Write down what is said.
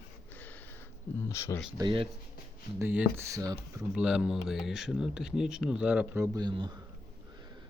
Ну що ж, здається, проблему вирішено технічно. Зараз пробуємо.